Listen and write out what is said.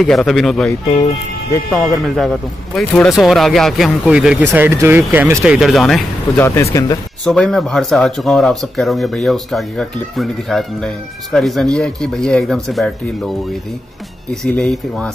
कह रहा था विनोद भाई, तो देखता हूँ अगर मिल जाएगा तो। भाई थोड़ा सा और आगे आके हमको इधर की साइड जो ये केमिस्ट है इधर जाना है, तो जाते हैं इसके अंदर। सो भाई मैं बाहर से आ चुका हूँ और आप सब कह रहे होंगे भैया उसके आगे का क्लिप क्यों नहीं दिखाया तुमने। उसका रीज़न ये है कि भैया एकदम से बैटरी लो हो गई थी, इसीलिए ही फिर वहाँ।